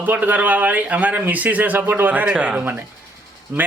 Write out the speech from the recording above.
Support કરવા વાળી અમારા મિસિસે સપોર્ટ વધારે કર્યો મને. મેં.